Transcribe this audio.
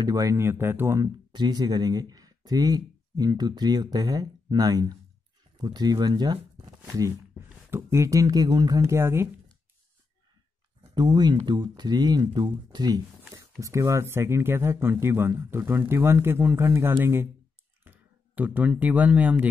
Divide नहीं होता है, तो हम 3 से करेंगे। 3 इंटू 3 होता है 9, तो 3 1 जा 3। तो 18 के गुणनखंड के आगे 2 इंटू 3 इंटू 3। उसके बाद सेकंड क्या था 21, तो 21 के गुणनखंड निकालेंगे। तो 21 में हम